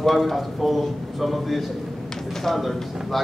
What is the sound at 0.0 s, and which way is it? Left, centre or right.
A man's voice, centre.